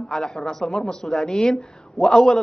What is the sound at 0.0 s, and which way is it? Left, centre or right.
A woman's voice, centre.